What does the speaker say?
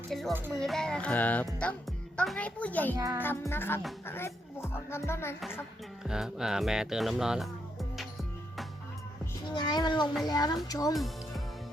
จะลวกมือได้นะครับ ครับ ต้องให้ผู้ใหญ่ทำนะครับ ต้องให้ผู้ปกครองทำเท่านั้นครับ ครับ แม่เติมน้ำร้อนละ นี่ไงมันลงไปแล้วท่านผู้ชม